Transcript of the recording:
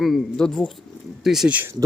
До 2000.